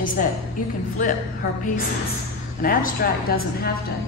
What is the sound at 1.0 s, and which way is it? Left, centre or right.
Speech, left.